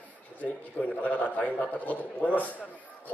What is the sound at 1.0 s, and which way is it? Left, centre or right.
Speech, left.